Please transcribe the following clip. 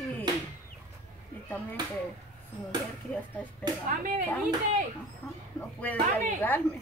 Y también que su mujer que ya está esperando. Pame, venite. Ajá, no puede ayudarme.